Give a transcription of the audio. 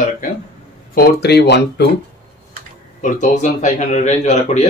இருக்கு. 4312, ஒரு 1500 ரேஞ்ச் வரக்கூடிய.